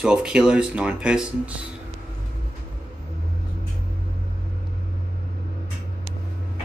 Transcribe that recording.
12 kilos, 9 persons.